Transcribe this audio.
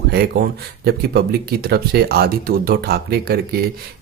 है कौन, जबकि पब्लिक की तरफ से आदित्य उद्धव ठाकरे करके।